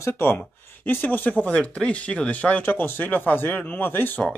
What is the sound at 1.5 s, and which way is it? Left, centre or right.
Speech, centre.